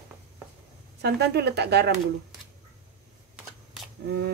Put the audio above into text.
Santan tu letak garam dulu.